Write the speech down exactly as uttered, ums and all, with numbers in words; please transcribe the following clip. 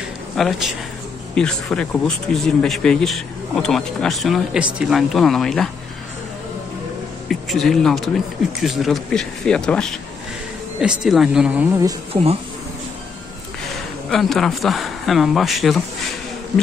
Araç bir sıfır EcoBoost yüz yirmi beş beygir otomatik versiyonu S T Line donanımıyla üç yüz elli altı bin üç yüz liralık bir fiyatı var. S T Line donanımlı bir Puma. Ön tarafta hemen başlayalım.